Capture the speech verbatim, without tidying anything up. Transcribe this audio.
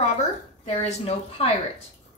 Robber, there is no pirate.